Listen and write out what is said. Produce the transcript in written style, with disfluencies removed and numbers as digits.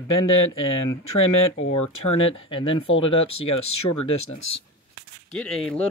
Bend it and trim it or turn it and then fold it up so you got a shorter distance. Get a little